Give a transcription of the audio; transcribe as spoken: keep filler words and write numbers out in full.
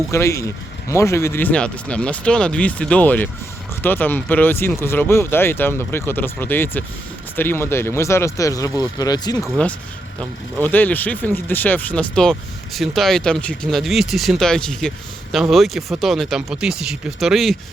Україні може відрізнятися нам на сто, на двісті доларів. Хто там переоцінку зробив, да, і там, наприклад, розпродається старі моделі. Ми зараз теж зробили переоцінку. У нас там моделі шифінги дешевше на сто, сінтай там чики на двісті сінтайчики, там великі фотони там по тисячі півтори.